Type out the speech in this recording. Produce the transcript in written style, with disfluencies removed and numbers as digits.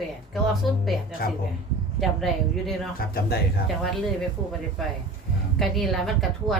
8 ก็ออก 08 จังซี่แหม ครับผม จำได้อยู่เด้เนาะ ครับ จำได้ครับ จังหวัดเลยแม่ครูบ่ได้ไป ก็นี่ล่ะมันก็ทั่ว